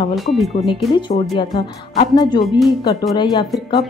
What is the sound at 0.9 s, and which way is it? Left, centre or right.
Speech, centre.